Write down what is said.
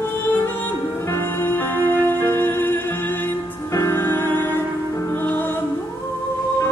Solamente.